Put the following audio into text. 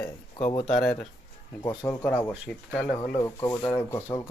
কবুতরের গোসল করাবো। শীতকালে হলেও কবুতরের গোসল।